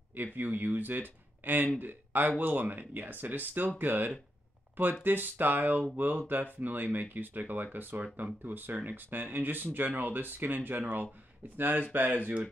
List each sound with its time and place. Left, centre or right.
0.1 s speech: right